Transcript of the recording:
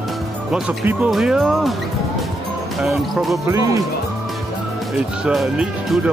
Lots of people here, and probably it's leads to the